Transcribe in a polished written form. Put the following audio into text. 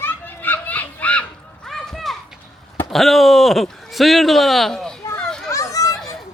Alo, sıyırdı bana.